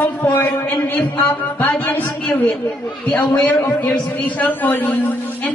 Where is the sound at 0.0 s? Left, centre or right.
Left.